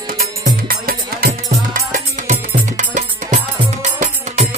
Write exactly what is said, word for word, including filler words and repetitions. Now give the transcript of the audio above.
मैहर वाली मैया हो मुझे।